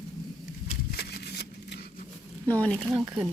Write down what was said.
หน่อนี่กำลังขึ้น